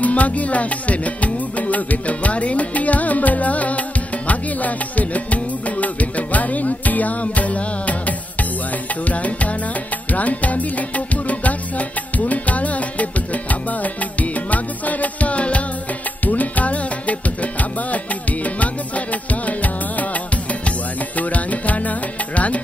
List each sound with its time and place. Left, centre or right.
0.0 s music: left
9.1 s music: left
12.2 s music: left
21.2 s music: left